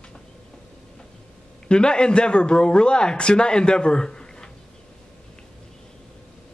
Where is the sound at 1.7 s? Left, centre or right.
Left.